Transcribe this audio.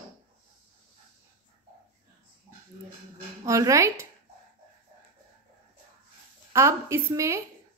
alright, अब इसमें